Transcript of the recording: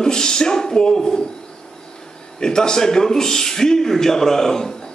O seu povo. Ele está cegando os filhos de Abraão.